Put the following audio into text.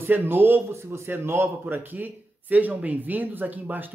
Você é novo, se você é nova por aqui, sejam bem-vindos. Aqui embaixo tem